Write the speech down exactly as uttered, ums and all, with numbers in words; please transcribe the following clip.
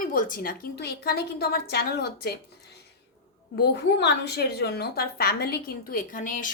বলছি না, কিন্তু এখানে কিন্তু আমার চ্যানেল হচ্ছে বহু মানুষের জন্য, তার ফ্যামিলি কিন্তু এখানে।